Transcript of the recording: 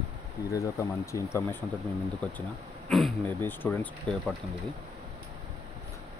ఈరోజు ఒక మంచి ఇన్ఫర్మేషన్ తోటి మేము ముందుకు వచ్చిన, మేబీ స్టూడెంట్స్కి ఉపయోగపడుతుంది ఇది.